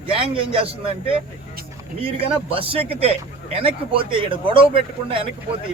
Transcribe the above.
Gang ఏం చేస్తుందంటే, మీరు కన్నా బస్సు ఎక్కితే వెనక్కి పోతే, ఇక్కడ గొడవ పెట్టకుండా వెనక్కి పోతే.